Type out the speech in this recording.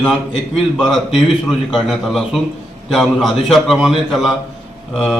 दिनांक 21/12/23 रोजी काढण्यात आला असून त्या आदेशाप्रमाणे त्याला.